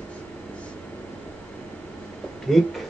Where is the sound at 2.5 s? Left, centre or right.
Centre.